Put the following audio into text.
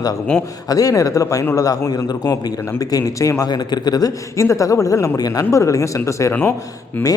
அதே நேரத்தில் பயனுள்ளதாகவும் இருந்திருக்கும் அப்படிங்கிற நம்பிக்கை நிச்சயமாக எனக்கு இருக்கிறது. இந்த தகவல்கள் நம்முடைய நண்பர்களையும் சென்று சேரணும்.